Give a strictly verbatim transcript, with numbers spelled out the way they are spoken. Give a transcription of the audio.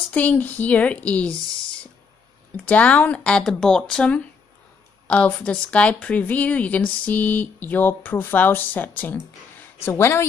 Thing here is down at the bottom of the Skype preview, you can see your profile setting. So whenever